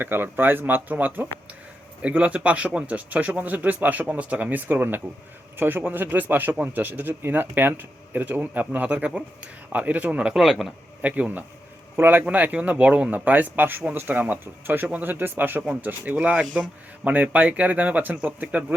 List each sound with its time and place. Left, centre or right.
0.0 s speech: right
2.0 s speech: right
10.3 s speech: centre
11.0 s speech: right
12.2 s speech: right